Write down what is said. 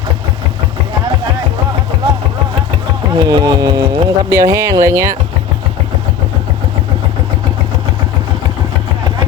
แป๊บเดียวแห้งเลยเงี้ย